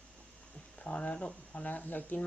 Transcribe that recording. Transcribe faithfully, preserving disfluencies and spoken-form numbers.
พอแล้วลูกพอแล้วเดี๋ยวกิน